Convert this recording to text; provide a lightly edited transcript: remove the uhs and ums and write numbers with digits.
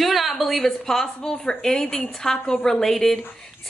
Do not believe it's possible for anything taco related.